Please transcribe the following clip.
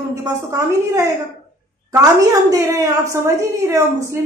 उनके पास तो काम ही नहीं रहेगा। काम ही हम दे रहे हैं, आप समझ ही नहीं रहे हो। मुस्लिम।